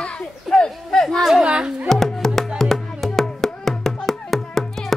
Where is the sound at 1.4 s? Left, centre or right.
Centre.